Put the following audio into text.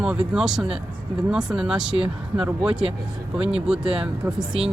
Відносини наші на роботі повинні бути професійні.